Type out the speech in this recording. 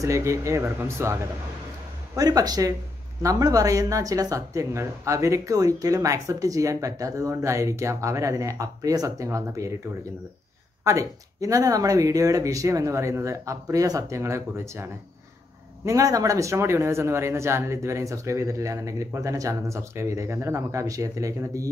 ലേക്ക് ഏവർക്കും സ്വാഗതം. ഒരു പക്ഷേ നമ്മൾ പറയുന്ന ചില സത്യങ്ങൾ അവർക്ക് ഒരിക്കലും ആക്സെപ്റ്റ് ചെയ്യാൻ പറ്റാത്തത് കൊണ്ടായിരിക്കാം അവരതിനെ അപ്രിയ സത്യങ്ങളെന്ന പേരിട്ട് വിളിക്കുന്നത്. അതെ, ഇന്നത്തെ നമ്മുടെ വീഡിയോയുടെ വിഷയം എന്ന് പറയുന്നത് അപ്രിയ സത്യങ്ങളെക്കുറിച്ചാണ്. നിങ്ങൾ നമ്മുടെ mister mode universe എന്ന് പറയുന്ന ചാനൽ ഇതുവരെയും സബ്സ്ക്രൈബ് ചെയ്തിട്ടില്ല എന്നുണ്ടെങ്കിൽ ഇപ്പോൾ തന്നെ ചാനൽ ഒന്ന് സബ്സ്ക്രൈബ് ചെയ്തേക്കാം. എന്നിട്ട് നമുക്ക് ആ വിഷയത്തിലേക്ക് ഒന്ന്.